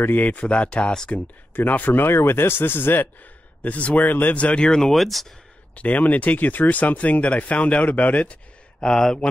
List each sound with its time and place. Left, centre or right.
0.0 s speech: left
1.5 s speech: left
2.0 s speech: left
3.6 s speech: left
4.6 s speech: centre
4.9 s speech: centre
5.8 s speech: left
8.8 s speech: centre